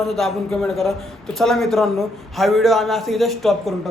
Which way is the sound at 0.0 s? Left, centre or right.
Centre.